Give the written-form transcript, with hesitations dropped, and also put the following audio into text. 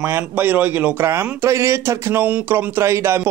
មាណ300គីឡូក្រាម។ ត្រីរាជស្ថិតក្នុងក្រុមត្រីដែល